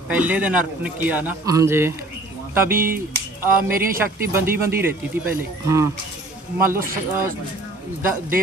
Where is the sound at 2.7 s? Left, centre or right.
Right.